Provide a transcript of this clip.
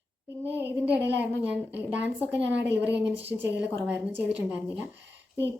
പിന്നെ ഇതിന്റെ ഇടയിലായിരുന്നു ഞാൻ ഡാൻസൊക്കെ ഞാൻ ആ ഡെലിവറി കഴിഞ്ഞതിന് ശേഷം ചെയ്യൽ കുറവായിരുന്നു, ചെയ്തിട്ടുണ്ടായിരുന്നില്ല. അപ്പോൾ ഈ